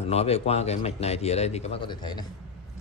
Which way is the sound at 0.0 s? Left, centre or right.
Centre.